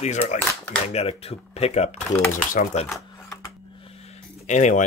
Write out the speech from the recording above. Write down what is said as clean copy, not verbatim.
These are like magnetic pickup tools or something. Anyway,